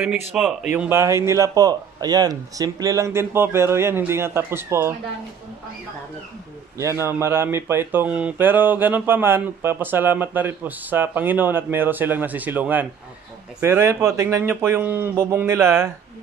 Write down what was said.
Remix po, yung bahay nila po. Ayan, simple lang din po, pero yan, hindi nga tapos po. Madami pong pambak. Yan, oh, marami pa itong, pero ganun pa man, papasalamat na rin po sa Panginoon at meron silang nasisilungan. Pero yan po, tingnan nyo po yung bubong nila.